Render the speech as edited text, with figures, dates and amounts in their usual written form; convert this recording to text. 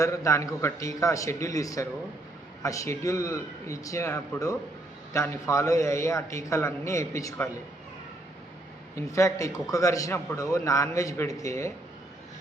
దానికి ఒక టీకా షెడ్యూల్ ఇస్తారు. ఆ షెడ్యూల్ ఇచ్చినప్పుడు దాన్ని ఫాలో అయ్యి ఆ టీకాలన్నీ వేయించుకోవాలి. ఇన్ఫ్యాక్ట్ ఈ కుక్క కరిచినప్పుడు నాన్ వెజ్ పెడితే.